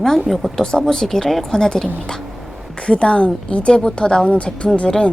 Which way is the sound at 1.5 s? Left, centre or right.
Left.